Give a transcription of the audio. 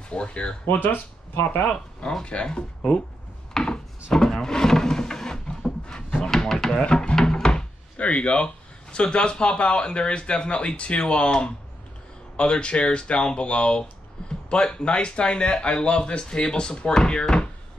For here. Well, it does pop out. Okay. Oh, somehow. Something like that. There you go. So it does pop out, and there is definitely two other chairs down below. But nice dinette. I love this table support here.